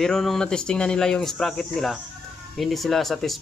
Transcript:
Pero nung natesting na nila yung sprocket nila, hindi sila satisfied.